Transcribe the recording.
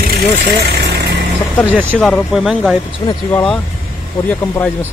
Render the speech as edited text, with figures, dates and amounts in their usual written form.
यो से 70 से 80 हज़ार रुपये महंगा है 55 HP वाला, और ये कम प्राइस में।